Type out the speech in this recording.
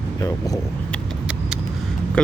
โอ้โห